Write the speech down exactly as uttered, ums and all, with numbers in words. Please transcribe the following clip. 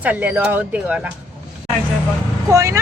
चाललेलो आहोत देवाला. कोयना.